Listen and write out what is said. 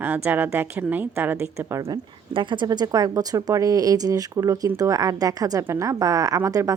যারা দেখেন নাই তারা দেখতে পারবেন। দেখা যাবে যে কয়েক বছর পরে এই জিনিসগুলো কিন্তু আর দেখা যাবে না, বা আমাদের।